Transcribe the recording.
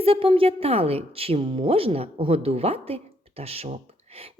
Запам'ятали, чим можна годувати пташок.